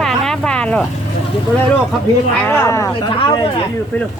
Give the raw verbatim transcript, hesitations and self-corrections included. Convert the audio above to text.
บาทห้าบาทลูก หยิบไปเลยลูกขับพีไปแล้วแต่เช้าเลย ไปลูก.